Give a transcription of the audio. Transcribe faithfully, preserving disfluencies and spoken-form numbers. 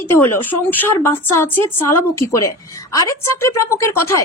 দিতে হলো, সংসার বাচ্চা আছে, চালাবো কি করে? আরেক চাকরি প্রাপকের কথায়।